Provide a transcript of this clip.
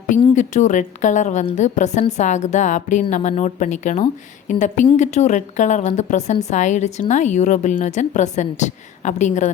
Pink to red colour வந்து presence ஆகுதா அப்படின்னு நம்ம நோட் பண்ணிக்கணும். இந்த pink to red colour வந்து ப்ரெசன்ஸ் ஆயிடுச்சுன்னா யூரோபிலினோஜன் ப்ரெசன்ட் அப்படிங்கிறத.